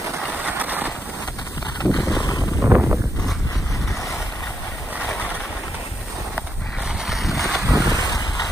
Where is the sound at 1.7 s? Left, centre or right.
Left.